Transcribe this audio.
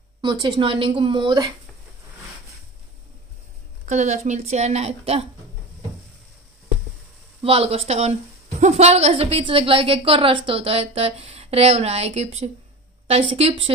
Mut siis noin niinku muuten. Katsotaan, miltä siellä näyttää. Valkoista on. Valkoisessa pizzassa kyllä oikein korostuu toi, että toi reuna ei kypsy. Tai se kypsyy.